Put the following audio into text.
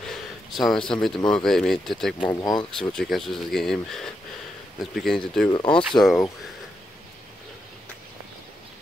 So it's something to motivate me to take more walks, which I guess is the game is beginning to do. Also,